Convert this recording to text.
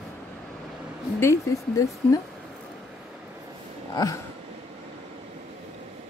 This is the snow.